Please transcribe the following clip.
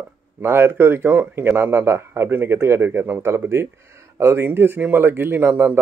நான் இருக்க வரைக்கும் இங்கே நான் தான்டா அப்படின்னு கெத்து காட்டியிருக்காரு நம்ம தளபதி. அதாவது இந்திய சினிமாவில் கில்லி நான் தான்டா.